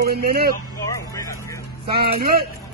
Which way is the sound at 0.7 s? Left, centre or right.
Centre.